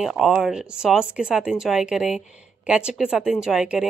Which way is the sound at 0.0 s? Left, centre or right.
Centre.